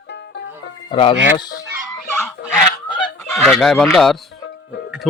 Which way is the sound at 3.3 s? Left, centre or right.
Centre.